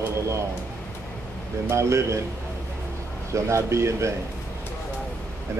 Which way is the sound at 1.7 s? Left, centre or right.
Right.